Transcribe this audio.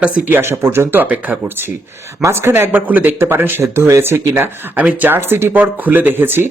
City আসা পর্যন্ত অপেক্ষা করছি। মাঝখানে একবার খুলে দেখতে পারেন সেদ্ধ হয়েছে কিনা। আমি 4 সিটি পর খুলে দেখেছি।